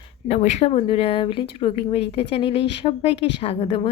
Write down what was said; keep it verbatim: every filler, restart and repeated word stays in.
নমস্কার বন্ধুরা, village cooking বাড়িতে চ্যানেলে সবাইকে স্বাগত।